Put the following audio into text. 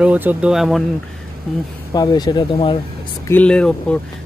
14 এমন পাবে, সেটা তোমার স্কিলের ওপর।